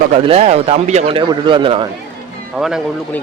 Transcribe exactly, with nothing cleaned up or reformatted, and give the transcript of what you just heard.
பக்கத்தில் தம்பியை கொண்டு போய் விட்டுட்டு வந்தான். அவன் அங்கே உள்ளுக்கு.